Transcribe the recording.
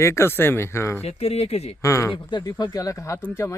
एकच सेम आहे. शेतकरी एकच आहे. त्यांनी फक्त डिफर केला का हा तुमच्या.